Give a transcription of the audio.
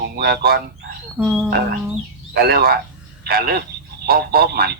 เมื่อก่อน อืม ก็เลยว่าก็เลยบ่มั่น